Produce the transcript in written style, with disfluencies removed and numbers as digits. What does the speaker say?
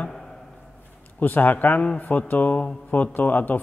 Usahakan foto-foto atau